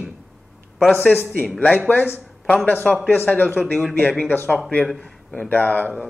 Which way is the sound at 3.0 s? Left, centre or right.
Left.